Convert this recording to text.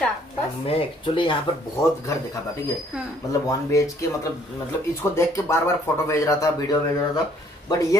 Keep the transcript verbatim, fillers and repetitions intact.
मैं एक्चुअली यहाँ पर बहुत घर देखा था, ठीक है, मतलब one B H के, मतलब मतलब इसको देख के बार बार फोटो भेज रहा था, वीडियो भेज रहा था, बट ये।